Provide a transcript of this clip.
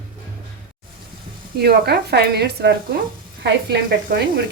ఇది ఒక 5 మినిట్స్ వరకు హై ఫ్లేమ్ పెట్టుకొని.